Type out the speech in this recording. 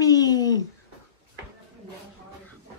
Me.